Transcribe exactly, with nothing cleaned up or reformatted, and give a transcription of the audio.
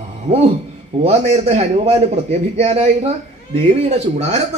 ആവൂ, പോവാൻ നേരത്തെ ഹനുമാന് പ്രത്യഭിജ്ഞാനായിട്ട് ദേവിയുടെ ചൂടാരത്ത്.